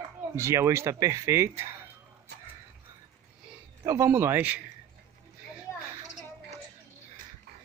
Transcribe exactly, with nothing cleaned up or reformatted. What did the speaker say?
O dia hoje tá perfeito. Então vamos nós.